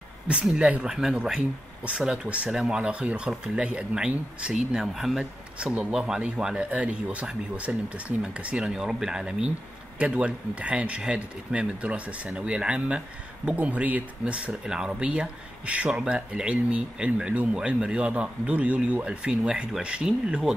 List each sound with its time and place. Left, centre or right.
0.3 s speech: centre
5.7 s speech: right
9.9 s speech: right
15.9 s speech: centre